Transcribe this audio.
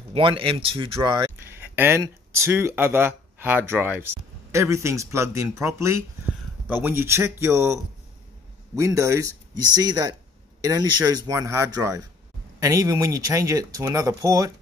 One M2 drive and two other hard drives. Everything's plugged in properly, but when you check your Windows, you see that it only shows one hard drive. And even when you change it to another port,